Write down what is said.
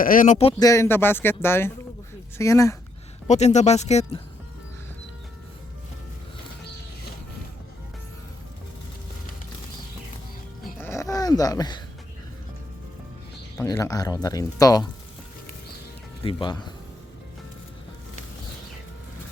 Ayan o, put there in the basket, Day. Sige na. Put in the basket. Ah, ang dami. Pang ilang araw na rin to. Diba?